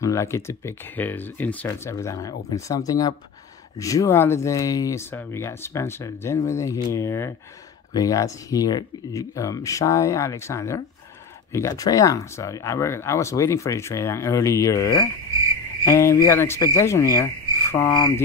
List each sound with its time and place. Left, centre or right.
0.0 s speech: centre